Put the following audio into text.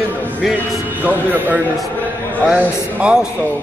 In the mix, go hit up Ernest. I also